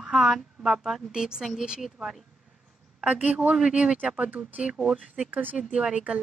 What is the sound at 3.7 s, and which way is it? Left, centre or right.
Speech, centre.